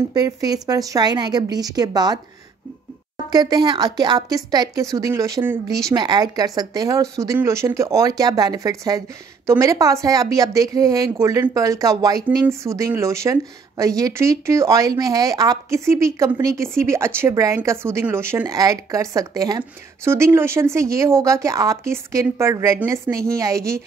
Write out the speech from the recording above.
फिर फेस पर शाइन आएगा ब्लीच के बाद। बात करते हैं कि आप किस टाइप के soothing lotion bleach में ऐड कर सकते हैं और सूदिंग लोशन के और क्या बेनिफिट्स है। तो मेरे पास है, अभी आप देख रहे हैं गोल्डन पर्ल का whitening soothing lotion. ये tree tree oil में है। आप किसी भी कंपनी, किसी भी अच्छे ब्रांड का soothing lotion add कर सकते हैं। सूदिंग लोशन से ये होगा कि आपकी स्किन पर रेडनेस नहीं आएगी।